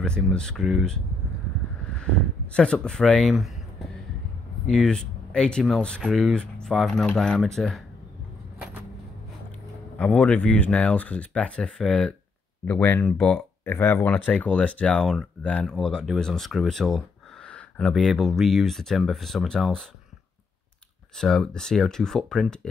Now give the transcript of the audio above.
Everything with screws. Set up the frame, used 80mm screws, 5mm diameter. I would have used nails because it's better for the wind, but if I ever want to take all this down, then all I got to do is unscrew it all, and I'll be able to reuse the timber for something else. So the CO2 footprint